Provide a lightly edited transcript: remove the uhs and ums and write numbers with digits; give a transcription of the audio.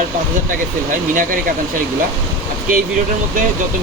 5000 টাকা সেল হয় মিনাকারি কাতান শাড়িগুলো। আজকে এই ভিডিওটার মধ্যে যত